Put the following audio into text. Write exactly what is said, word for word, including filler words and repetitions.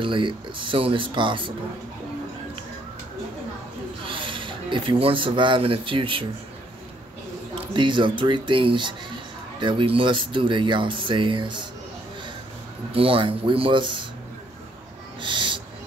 As soon as possible. If you want to survive in the future, these are three things that we must do that y'all says. One, we must.